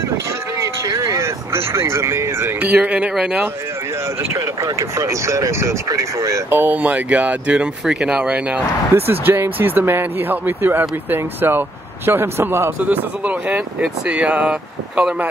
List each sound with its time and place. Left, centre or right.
0.6 s vehicle: right
2.7 s speech: centre
4.2 s speech: right
6.5 s speech: right
8.9 s speech: right
12.8 s speech: right